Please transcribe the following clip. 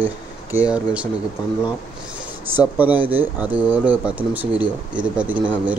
KR வெர்ஷனுக்கு பண்ணலாம். சப்பை தான் இது. அது ஒரு 10 நிமிஷம் வீடியோ. இது பார்த்திங்கன்னா வெறும்.